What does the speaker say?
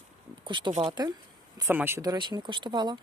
куштувати. Сама ще, до речі, не куштувала.